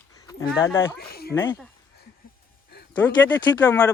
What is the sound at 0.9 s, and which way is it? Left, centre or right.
Speech, left.